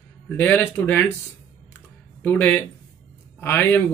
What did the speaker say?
Dear students, today I am